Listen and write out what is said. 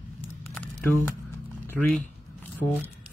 2, 3, 4.